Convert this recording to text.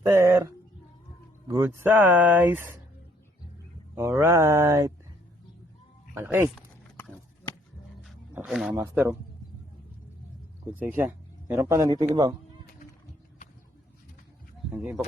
Master. Good size. Alright. Malaki. Malaki mga master, oh. Good size siya. Meron pa nandito yung iba, oh. Nandiyan iba.